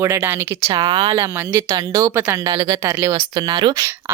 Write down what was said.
చూడడానికి చాలా మంది తండోపతండాలుగా తరలి వస్తున్నారు.